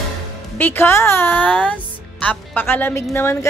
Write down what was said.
Because, apakalamig naman.